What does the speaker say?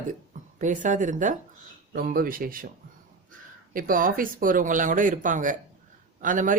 பேசாது இருந்தால் ரொம்ப விசேஷம். இப்போ ஆஃபீஸ் போகிறவங்கெல்லாம் கூட இருப்பாங்க. அந்த மாதிரி.